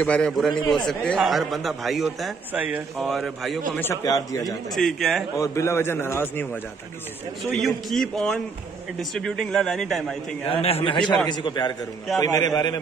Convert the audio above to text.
के बारे में बुरा नहीं बोल सकते, हर बंदा भाई होता है। सही है। और भाइयों को हमेशा प्यार दिया जाता है। ठीक है। और बिला वजह नाराज नहीं हुआ जाता किसी से। So you keep on distributing love any time, I think. मैं हमेशा हर किसी को प्यार करूंगा, कोई मेरे बारे में।